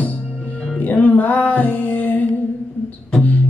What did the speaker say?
In my hands.